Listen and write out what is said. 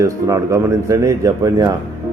చేస్తున్నాడు. గమనించండి, జెఫన్యా.